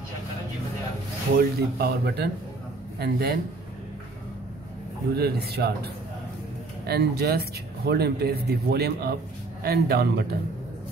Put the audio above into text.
Hold the power button and then do the restart, and just hold and press the volume up and down button.